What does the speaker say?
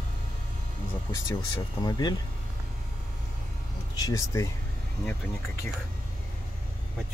Запустился автомобиль. Чистый, нету никаких.